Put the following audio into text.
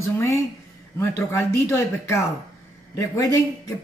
Consomé, nuestro caldito de pescado. Recuerden que